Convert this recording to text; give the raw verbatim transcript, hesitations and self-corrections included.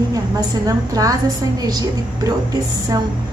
Mas senão traz essa energia de proteção.